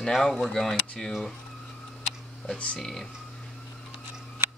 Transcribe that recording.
Now we're going to, let's see.